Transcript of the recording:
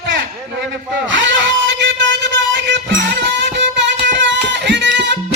ಏನಂತ? ಹೋಗಿ ಬಂದವಾಗಿ ಪಾರಾಗಿ ಬಂದರ ಹಿಡಿಯತ್ತ.